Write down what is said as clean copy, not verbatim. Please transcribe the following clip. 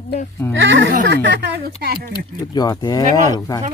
สุดยอดแท้ลูกชาย